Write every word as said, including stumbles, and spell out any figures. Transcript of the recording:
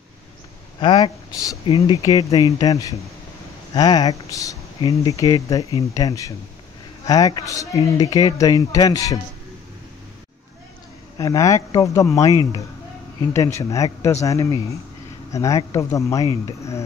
Acts indicate the intention. Acts indicate the intention. Acts indicate the intention. An act of the mind, intention, actus animi, an act of the mind. Uh,